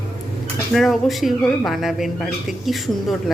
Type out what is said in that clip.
আপনারা অবশ্যই এইভাবে বানাবেন বাড়িতে, কি সুন্দর।